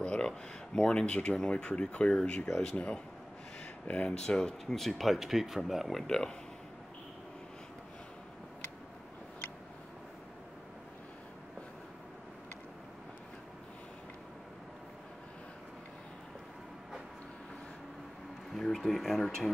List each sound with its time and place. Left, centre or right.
0.0 s speech: centre
4.2 s speech: centre
6.0 s speech: centre
18.5 s speech: centre